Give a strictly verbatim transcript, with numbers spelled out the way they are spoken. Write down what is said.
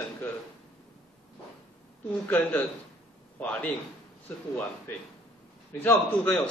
整个都更的法令是不完备。你知道我们都更有。